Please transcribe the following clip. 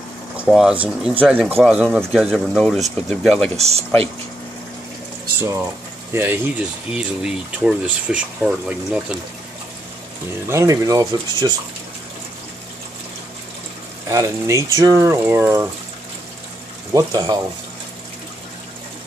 Claws, and inside them claws, I don't know if you guys ever noticed, but they've got like a spike. So yeah, he just easily tore this fish apart like nothing. And I don't even know if it's just out of nature or what the hell.